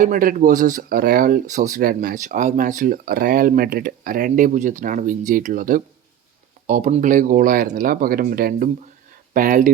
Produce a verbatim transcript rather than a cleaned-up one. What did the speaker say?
Madrid versus Real Sociedad match. ആ മാച്ചിൽ Real Madrid രണ്ടേ പൂജ്യത്തിനാണ് വിൻ ചെയ്തിട്ടുള്ളത്. ഓപ്പൺ പ്ലേ ഗോളായിരുന്നില്ല, പകരം രണ്ടും പെനാൽറ്റി.